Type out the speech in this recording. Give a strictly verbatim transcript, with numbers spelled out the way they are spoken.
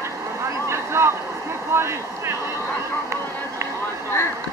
Keep playing.